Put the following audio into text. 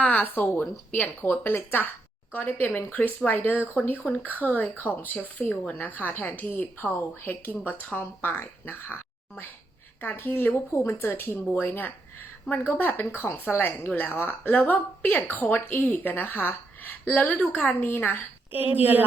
5-0 เปลี่ยนโค้ชไปเลยจ้ะ ก็ได้เปลี่ยนเป็นคริสไวเดอร์คนที่คุ้นเคยของเชฟฟิลด์นะคะ แทนที่พอลเฮกกิงบอททอมไปนะคะ การที่ลิเวอร์พูลมันเจอทีมบ๊วยเนี่ย มันก็แบบเป็นของแสลงอยู่แล้วอะแล้วว่าเปลี่ยนโค้ชอีกอะนะคะ แล้วฤดูกาลนี้นะ เกมเยือน